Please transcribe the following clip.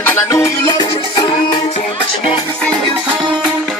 And I know you love your song, but she make you feel you.